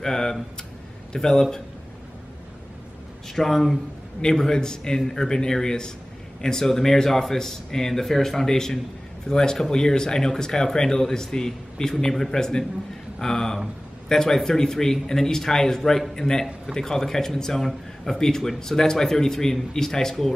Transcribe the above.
Develop strong neighborhoods in urban areas. And so the mayor's office and the Ferris Foundation for the last couple of years, I know because Kyle Crandall is the Beachwood neighborhood president. That's why 33, and then East High is right in that, what they call the catchment zone of Beachwood. So that's why 33 and East High School.